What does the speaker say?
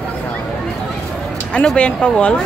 Ano ba yan pa, Wolf?